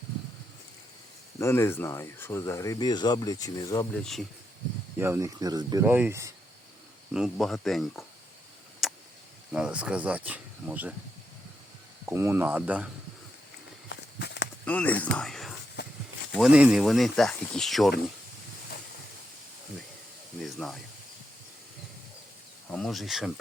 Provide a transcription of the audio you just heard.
Ну, не знаю, що за гриби, жаблячі, не жаблячі. Я в них не розбираюсь. Ну, багатенько. Надо сказати, може, кому надо. Ну, не знаю. Вони не вони, так, якісь чорні. Не знаю. А може, й шампіньйони.